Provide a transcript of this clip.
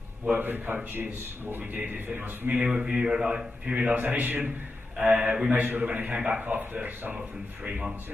Work with coaches, what we did, if anyone's familiar with periodisation, we made sure that when they came back after some of them 3 months in